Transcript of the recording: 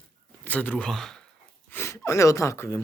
Це друга. Вони однакові.